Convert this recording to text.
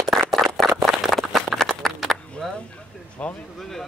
Bormi?